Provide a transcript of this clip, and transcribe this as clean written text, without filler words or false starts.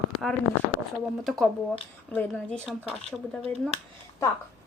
Гарніше зробимо. Тако було видно. Надіюсь, вам краще буде видно. Так.